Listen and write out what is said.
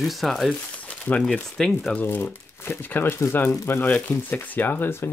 Süßer, als man jetzt denkt. Also ich kann euch nur sagen, wenn euer Kind 6 Jahre ist, wenn